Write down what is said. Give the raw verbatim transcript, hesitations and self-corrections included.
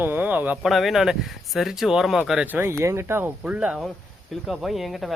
அவங்க அப்பனாவே நான் சரிச்சு ஓரமாக உட்கார வச்சுவேன். என்கிட்ட அவன் புள்ள அவன் பில்கா போய் என்கிட்ட.